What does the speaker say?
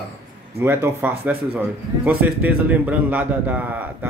Não é tão fácil, né, seus jovens? Com certeza, lembrando lá da